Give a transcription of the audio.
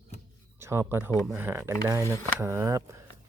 ชอบก็โทรมาหากันได้นะครับ